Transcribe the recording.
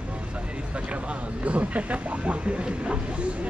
Sta gravando.